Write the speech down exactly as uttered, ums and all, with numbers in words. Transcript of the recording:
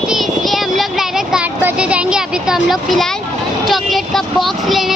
इसलिए हम लोग डायरेक्ट आठ बजे जाएंगे। अभी तो हम लोग फिलहाल चॉकलेट का बॉक्स लेने।